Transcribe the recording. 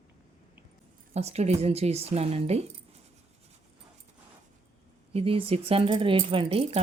First design చూపిస్తున్నానండి. ఇది 600 rate అండి.